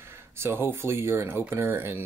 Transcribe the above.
So hopefully you're an opener and